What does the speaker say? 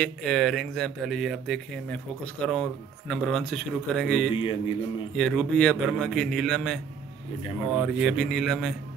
Rings हैं, पहले ये आप देखें, मैं फोकस कर रहा हूँ। नंबर 1 से शुरू करेंगे। रूबी है, नीलम है। ये रूबी है, बर्मा की नीलम है और ये भी नीलम है।